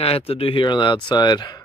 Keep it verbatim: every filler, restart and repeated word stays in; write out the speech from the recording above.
I had to do here on the outside.